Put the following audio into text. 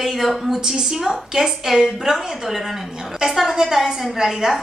Pedido muchísimo, que es el brownie de Toblerone negro. Esta receta es en realidad